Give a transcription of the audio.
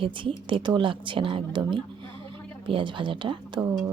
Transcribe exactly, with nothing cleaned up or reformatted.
তেতো লাগছে না একদমই পেঁয়াজ ভাজাটা। তো।